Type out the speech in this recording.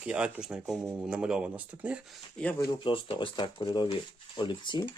Такий аркуш, на якому намальовано 100 книг. І я беру просто ось так кольорові олівці.